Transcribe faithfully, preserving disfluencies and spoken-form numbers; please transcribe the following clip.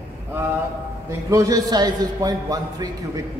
Uh, the enclosure size is zero point one three cubic